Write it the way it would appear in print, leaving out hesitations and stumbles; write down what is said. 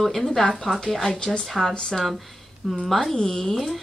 In the back pocket, I just have some money.